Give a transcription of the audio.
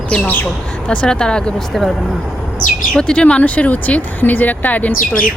কে নকল। তাছাড়া তারা আগে বুঝতে পারবেন না। প্রতিটি মানুষের উচিত নিজের একটা আইডেন্টিটি তৈরি।